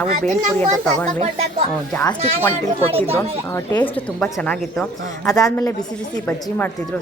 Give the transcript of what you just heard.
ನಾವು ಬೇಲ್ಪುರಿ ಅಂತ ತೊಗೊಂಡ್ವಿ. ಜಾಸ್ತಿ ಕ್ವಾಂಟಿಟಿ ಕೊಟ್ಟಿದ್ರು. ಟೇಸ್ಟ್ ತುಂಬ ಚೆನ್ನಾಗಿತ್ತು. ಅದಾದಮೇಲೆ ಬಿಸಿ ಬಿಸಿ ಬಜ್ಜಿ ಮಾಡ್ತಿದ್ರು.